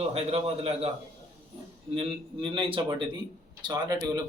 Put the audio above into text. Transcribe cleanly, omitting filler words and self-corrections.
హైదరాబాద్ లాగా నిర్ణయించబడ్డది. చాలా డెవలప్.